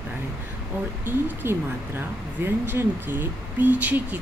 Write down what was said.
है और ई की मात्रा व्यंजन के पीछे की।